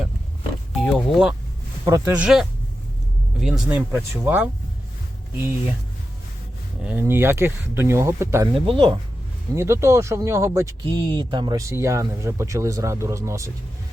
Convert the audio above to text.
Його протеже, він з ним працював, і ніяких до нього питань не було. Ні до того, що в нього батьки, там росіяни вже почали зраду розносити.